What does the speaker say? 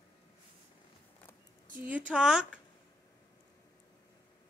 Do you talk?